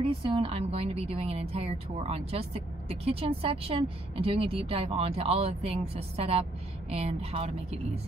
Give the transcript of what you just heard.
Pretty soon I'm going to be doing an entire tour on just the kitchen section and doing a deep dive onto all of the things to set up and how to make it easy.